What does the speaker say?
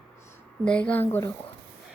내가 한 거라고.